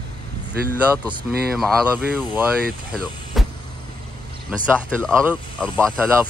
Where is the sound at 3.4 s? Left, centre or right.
Centre.